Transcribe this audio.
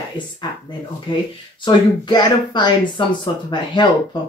Is happening, okay? So you gotta find some sort of a help.